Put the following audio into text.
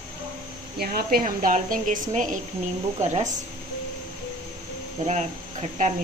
यहाँ पे हम डाल देंगे इसमें एक नींबू का रस, ज़रा खट्टा।